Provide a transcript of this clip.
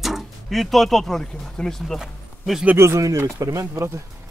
I to je to otprilike, brate, mislim da je bio zanimljiv eksperiment, brate.